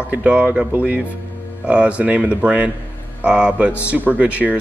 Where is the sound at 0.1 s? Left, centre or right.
Centre.